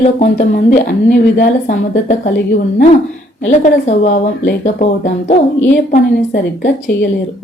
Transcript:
కొంతమంది అన్ని విధాల సమర్థత కలిగి ఉన్నా నిలకడ స్వభావం లేకపోవడంతో ఏ పనిని సరిగ్గా చేయలేరు.